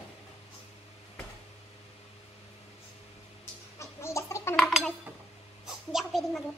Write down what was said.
Ay, may gastric pa naman ako guys. Hindi ako pwedeng mag